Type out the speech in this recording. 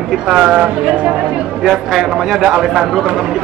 Kita ya kayak namanya ada Alessandro, teman-teman kita.